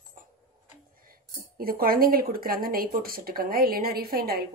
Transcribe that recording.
இது குழந்தைங்களுக்கு கொடுக்குறாங்க நெய் போட்டு சுட்டுக்கோங்க, இல்லைன்னா ரீஃபைண்ட் ஆயில்.